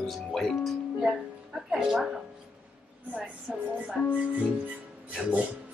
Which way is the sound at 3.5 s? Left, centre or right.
Centre.